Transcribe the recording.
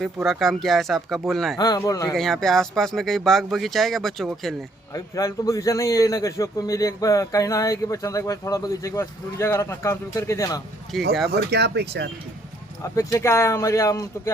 पूरा काम किया है, ऐसा आपका बोलना है? हाँ, बोलना। ठीक है, यहाँ पे आसपास में कहीं बाग बगीचा है क्या बच्चों को खेलने? अभी फिलहाल तो बगीचा नहीं है। नगर सेवक को मेरी एक कहना है कि बच्चा के पास थोड़ा बगीचे के पास थोड़ी जगह रखना, काम तो करके देना। ठीक है, अब और क्या अपेक्षा है आपकी? अपेक्षा क्या है हमारी, हम तो क्या।